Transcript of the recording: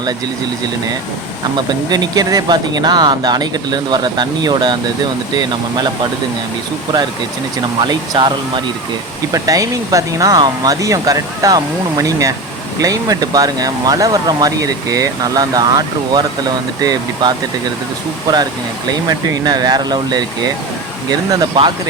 நல்லா ஜிலு ஜிலு ஜிலுன்னு. நம்ம இப்போ இங்கே நிற்கிறதே பார்த்தீங்கன்னா அந்த அணைக்கட்டுலேருந்து வர்ற தண்ணியோட அந்த இது வந்துட்டு நம்ம மேலே படுதுங்க. அப்படி சூப்பராக இருக்குது. சின்ன சின்ன மலை சாரல் மாதிரி இருக்குது. இப்போ டைமிங் பார்த்தீங்கன்னா மதியம் கரெக்டாக 3 மணிங்க. கிளைமேட்டு பாருங்கள், மழை வர்ற மாதிரி இருக்குது. நல்லா அந்த ஆற்று ஓரத்தில் வந்துட்டு இப்படி பார்த்துட்டு இருக்கிறதுக்கு சூப்பராக இருக்குங்க. கிளைமேட்டும் இன்னும் வேறு லெவலில் இருக்குது. இங்கேருந்து அந்த பார்க்குற